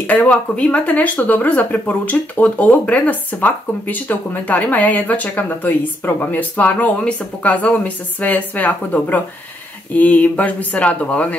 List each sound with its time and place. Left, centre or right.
0.0 s speech: left